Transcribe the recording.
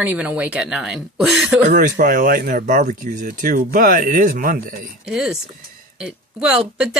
Even awake at 9. Everybody's probably lighting their barbecues at 2, but it is Monday. It is. But